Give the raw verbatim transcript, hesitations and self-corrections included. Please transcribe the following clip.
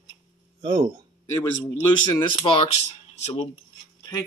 Oh. It was loose in this box, so we'll take